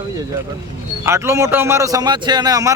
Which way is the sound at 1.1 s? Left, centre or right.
Centre.